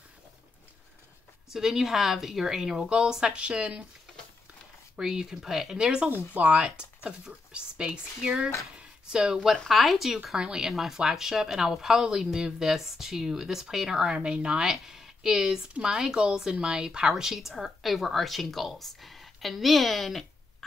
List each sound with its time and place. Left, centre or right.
1.5 s a woman's voice: centre; by 3.8 s right
4.9 s a woman's voice: centre
5.8 s speech: right
6.3 s speech: right
9.7 s speech: centre
10.3 s a woman's voice: centre
14.0 s speech: right
14.7 s speech: centre